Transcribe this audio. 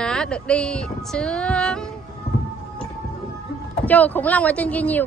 Được đi sướng. Trời, khủng long ở trên kia nhiều.